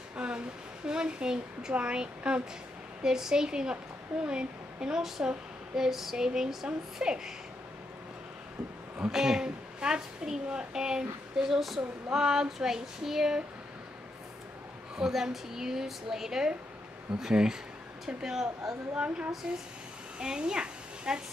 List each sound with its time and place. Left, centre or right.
0.1 s a sound: right
0.8 s a child's voice: centre
9.1 s a child's voice: centre
15.0 s a child's voice: centre
19.4 s a woman's voice: right